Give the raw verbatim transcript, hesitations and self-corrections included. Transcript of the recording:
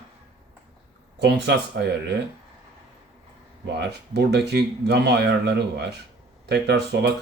Kontrast ayarı var. Buradaki gamma ayarları var. Tekrar sola.